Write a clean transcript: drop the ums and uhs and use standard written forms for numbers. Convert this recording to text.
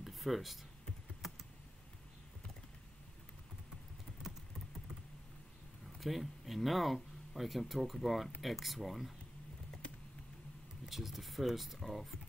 The first. Okay, and now I can talk about x1, which is the first of